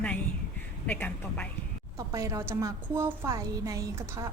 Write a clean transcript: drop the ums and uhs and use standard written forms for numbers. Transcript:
ใน รายการต่อไป ต่อไปเราจะมาคั่วไฟในกระทะ